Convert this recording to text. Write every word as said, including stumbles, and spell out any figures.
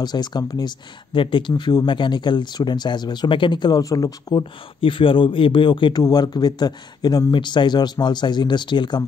Size companies, they're taking few mechanical students as well. So mechanical also looks good if you are able okay to work with uh, you know mid size or small size industrial company.